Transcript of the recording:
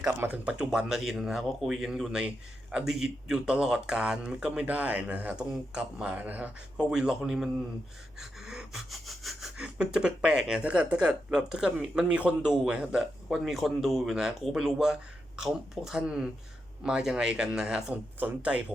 กลับมาถึงปัจจุบันนาทีนะฮะเพราะกูยังอยู่ในอดีตอยู่ตลอดกาลมันก็ไม่ได้นะฮะต้องกลับมานะฮะเพราะ vlog นี้มันจะแปลกๆไงถ้าเกิดมันมีคนดูไงแต่มันมีคนดูอยู่นะกูไม่รู้ว่าเขาพวกท่านมายังไงกันนะฮะสนใจผม